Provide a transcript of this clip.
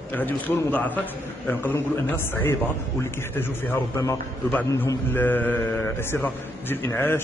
غادي يوصلوا للمضاعفات نقدروا نقولوا انها صعيبة واللي كيحتاجوا فيها ربما البعض منهم الأسرة ديال الانعاش.